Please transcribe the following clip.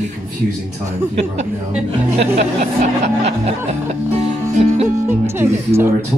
Confusing time for you right now. Indeed, if you were at all.